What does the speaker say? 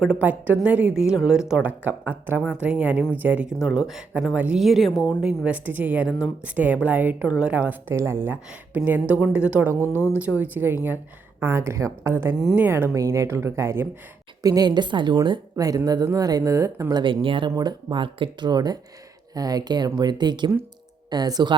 കൊണ്ട് പറ്റുന്ന രീതിയിലുള്ളൊരു തുടക്കം, അത്ര മാത്രമേ ഞാനും വിചാരിക്കുന്നുള്ളൂ. കാരണം വലിയൊരു എമൗണ്ട് ഇൻവെസ്റ്റ് ചെയ്യാനൊന്നും സ്റ്റേബിളായിട്ടുള്ളൊരവസ്ഥയിലല്ല. പിന്നെ എന്തുകൊണ്ടിത് തുടങ്ങുന്നു എന്ന് ചോദിച്ചു കഴിഞ്ഞാൽ ആഗ്രഹം, അത് തന്നെയാണ് മെയിനായിട്ടുള്ളൊരു കാര്യം. പിന്നെ എന്റെ സലൂണ് വരുന്നതെന്ന് പറയുന്നത് നമ്മളെ വെഞ്ഞാറമൂട് മാർക്കറ്റ് റോഡ് കയറുമ്പോഴത്തേക്കും.